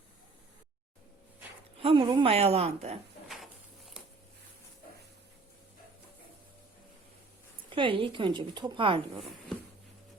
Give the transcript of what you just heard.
Hamurum mayalandı. Şöyle ilk önce bir toparlıyorum.